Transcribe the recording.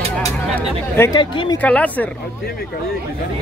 Es que hay química láser. Hay química ahí, quizás.